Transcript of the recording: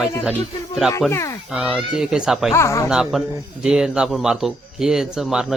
माहिती झाली. तर आपण जे काही साप आहेत त्यांना आपण जे यांना आपण मारतो, हे यांचं मारणं.